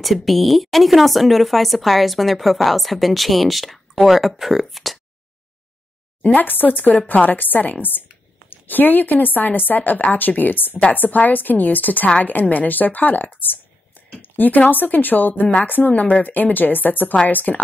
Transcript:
to be. And you can also notify suppliers when their profiles have been changed or approved. Next, let's go to product settings. Here you can assign a set of attributes that suppliers can use to tag and manage their products. You can also control the maximum number of images that suppliers can